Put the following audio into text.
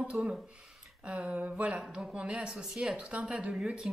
Fantômes. Voilà, donc on est associé à tout un tas de lieux qui